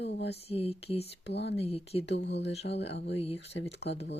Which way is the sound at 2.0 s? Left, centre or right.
Left.